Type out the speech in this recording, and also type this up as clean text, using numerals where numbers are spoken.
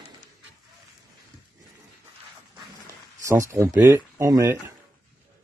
Sans se tromper, on met.